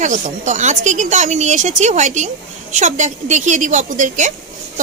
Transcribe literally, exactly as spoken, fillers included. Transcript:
স্বাগতম। তো আজকে কিন্তু আমি নিয়ে এসেছি হোয়াইটিং সব দেখিয়ে দিব আপুদেরকে। তো।